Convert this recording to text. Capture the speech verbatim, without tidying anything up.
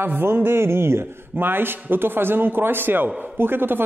Lavanderia, mas eu estou fazendo um cross-sell. Por que que eu estou fazendo?